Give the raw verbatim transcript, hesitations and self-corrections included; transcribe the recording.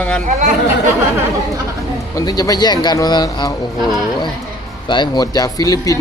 งั้น มันถึงจะไม่แย่งกันว่างั้นเอาโอ้โห สายโหดจากฟิลิปปินส์